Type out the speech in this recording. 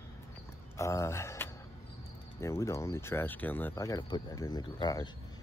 Yeah, we the only trash can left. I gotta put that in the garage.